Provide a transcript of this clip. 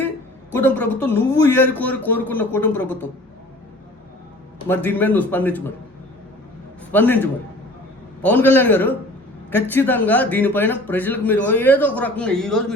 కూటమి ప్రభుత్వం, నువ్వు ఏరి కోరుకున్న కూటమి ప్రభుత్వం. మరి దీని మీద నువ్వు స్పందించు, మరి స్పందించు. మరి పవన్ కళ్యాణ్ గారు ఖచ్చితంగా దీనిపైన ప్రజలకు మీరు ఏదో ఒక రకంగా ఈరోజు.